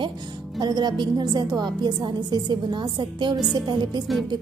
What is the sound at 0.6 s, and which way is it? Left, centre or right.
A woman's voice, right.